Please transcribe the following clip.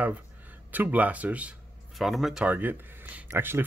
Have two blasters. Found them at Target. Actually